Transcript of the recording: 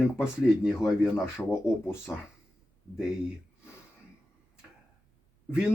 К последней главе нашего опуса Деи. Він.